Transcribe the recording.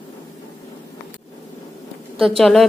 তো চলো।